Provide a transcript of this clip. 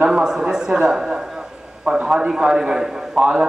ನಮ್ಮ ಸದಸ್ಯದ ಪದಾಧಿಕಾರಿಗಳೇ, ಪಾಲಕ.